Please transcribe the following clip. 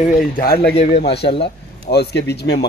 झाड़ लगे हुए माशाल्लाह, और उसके बीच में।